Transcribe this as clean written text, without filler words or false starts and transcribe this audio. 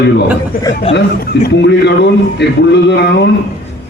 गेलो आपण. हं? ती पुंगळी काढून एक बुलडोजर आणून.